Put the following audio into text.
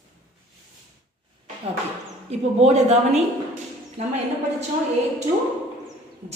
Okay, இப்போ போர்டை கவனி. நம்ம என்ன படித்தோம்? A to.